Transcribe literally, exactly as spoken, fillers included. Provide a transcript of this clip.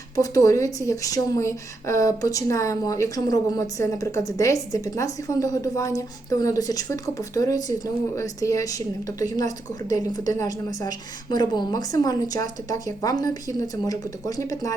Повторюється, якщо ми е, починаємо, якщо ми робимо це, наприклад, за десять, за п'ятнадцять хвилин до годування, то воно досить швидко повторюється і знову стає щільним. Тобто гімнастику грудей, лімфодренажний масаж ми робимо максимально часто, так як вам необхідно, це може бути кожні п'ятнадцять.